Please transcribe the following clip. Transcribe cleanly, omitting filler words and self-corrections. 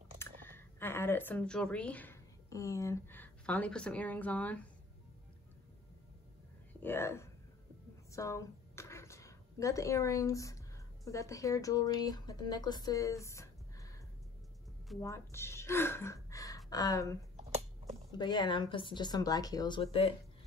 I added some jewelry and finally put some earrings on. Yeah, so we got the earrings, we got the hair jewelry, we got the necklaces, watch. But yeah, and I'm putting just some black heels with it.